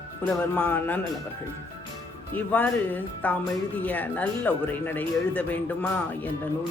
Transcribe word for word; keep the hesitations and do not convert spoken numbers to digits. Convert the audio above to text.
புலவர் மா நன்னன் அவர்கள். இவ்வாறு தாம் எழுதிய நல்ல உரைநடை எழுத வேண்டுமா என்ற நூல்.